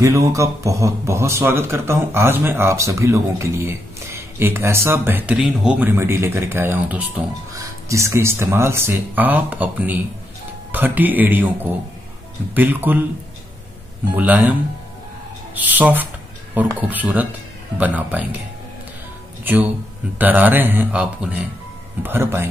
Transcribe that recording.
लोगों का बहुत बहुत स्वागत करता हूं। आज मैं आप सभी लोगों के लिए एक ऐसा बेहतरीन होम रेमेडी लेकर के आया हूं दोस्तों, जिसके इस्तेमाल से आप अपनी फटी एड़ियों को बिल्कुल मुलायम, सॉफ्ट और खूबसूरत बना पाएंगे। जो दरारें हैं आप उन्हें भर पाएंगे।